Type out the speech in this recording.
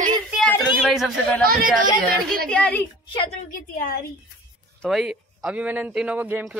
शत्रु की भाई सबसे पहले तैयारी है, शत्रु की तैयारी। तो भाई अभी मैंने इन तीनों को गेम।